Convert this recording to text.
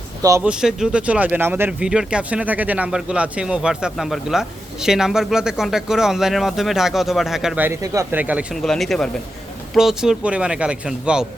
তো অবশ্যই দ্রুত চলে আসবেন। আমাদের ভিডিওর ক্যাপশনে থাকা যে নাম্বারগুলো আছে, ইমো হোয়াটসঅ্যাপ নাম্বারগুলো, সেই নাম্বারগুলোতে কন্ট্যাক্ট করে অনলাইনের মাধ্যমে ঢাকা অথবা ঢাকার বাইরে থেকেও আপনারা এই কালেকশনগুলো নিতে পারবেন। প্রচুর পরিমাণে কালেকশন, ওয়াও।